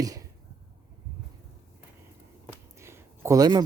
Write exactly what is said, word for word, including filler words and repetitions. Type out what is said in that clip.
Коли ми